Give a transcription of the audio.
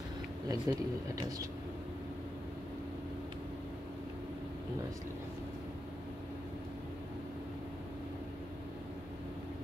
Like that you attached nicely.